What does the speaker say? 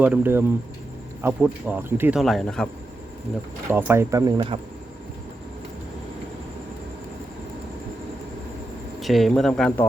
เดิมๆ output ออกอยู่ที่เท่าไหร่นะครับ เดี๋ยวต่อไฟแป๊บหนึ่งนะครับ เมื่อทำการต่อ